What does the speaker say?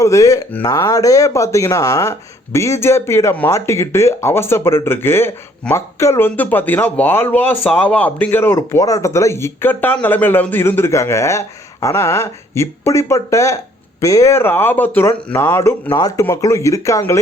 அதாவது நாடே பார்த்தீங்கன்னா பிஜேபியிட மாட்டிக்கிட்டு அவஸ்தைப்பட்டு இருக்கு. மக்கள் வந்து பார்த்தீங்கன்னா வாழ்வா சாவா அப்படிங்கிற ஒரு போராட்டத்தில் இக்கட்டான நிலைமையில வந்து இருந்திருக்காங்க. ஆனால் இப்படிப்பட்ட பேராபத்துடன் நாடும் நாட்டு மக்களும் இருக்காங்களே.